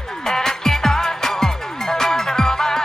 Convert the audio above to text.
(no speech)